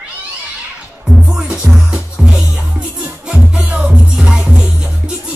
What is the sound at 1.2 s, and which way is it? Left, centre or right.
Music, centre.